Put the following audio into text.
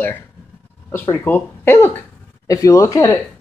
There. That's pretty cool. Hey, look! If you look at it